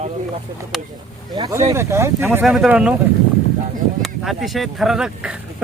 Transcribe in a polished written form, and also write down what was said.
नमस्कार मित्रांनो, अतिशय थरारक.